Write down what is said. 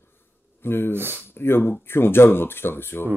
で、いや、僕今日も JAL 乗ってきたんですよ。